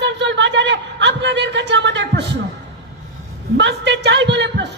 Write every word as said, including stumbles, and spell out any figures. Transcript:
আসানসোল বাজারে আপনাদের কাছে আমাদের প্রশ্ন, বাঁচতে চাই বলে প্রশ্ন।